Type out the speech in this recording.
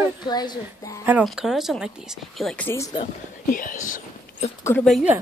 Plays with that. I know, Connor doesn't like these. He likes these though. Yes. Go to bed, yeah.